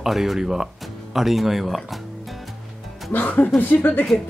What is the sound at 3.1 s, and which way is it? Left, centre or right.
Speech, left.